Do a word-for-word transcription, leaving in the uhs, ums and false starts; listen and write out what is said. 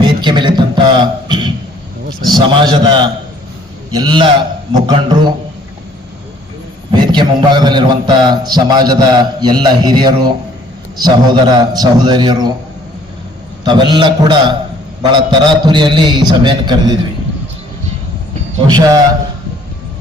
ವೇದಿಕೆ ಮೇಲಿದ್ದಂಥ ಸಮಾಜದ ಎಲ್ಲ ಮುಖಂಡರು, ವೇದಿಕೆ ಮುಂಭಾಗದಲ್ಲಿರುವಂಥ ಸಮಾಜದ ಎಲ್ಲ ಹಿರಿಯರು, ಸಹೋದರ ಸಹೋದರಿಯರು, ತಾವೆಲ್ಲ ಕೂಡ ಬಹಳ ತರಾತುರಿಯಲ್ಲಿ ಈ ಸಭೆಯನ್ನು ಕರೆದಿದ್ವಿ. ಬಹುಶಃ.